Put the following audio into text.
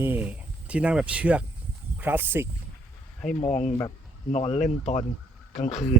นี่ที่นั่งแบบเชือก คลาสสิก ให้มองแบบนอนเล่นตอนกลางคืน